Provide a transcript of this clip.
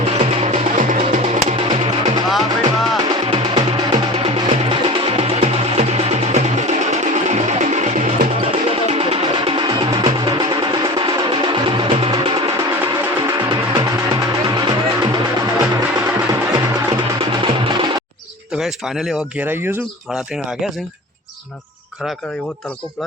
વાહ ભાઈ વાહ. તો ગાઈસ, ફાઇનલી હવે ઘેર આવી ગયો છું. 3:30 વાગ્યા છે અને ખરેખર એવો તડકો પડે.